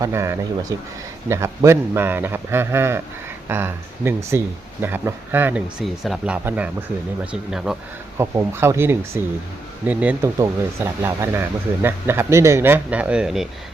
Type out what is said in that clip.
ฒนานะสมาชิกนะครับเบิ้ลมานะครับ55 14นะครับเนาะ514สลับลาวพัฒนาเมื่อคืนนี้สมาชิกนะครับเนาะของผมเข้าที่ 14 เน้นๆตรงๆเลยสลับลาวพัฒนาเมื่อคืนนะนะครับนิดนึงนะนะครับเออนี่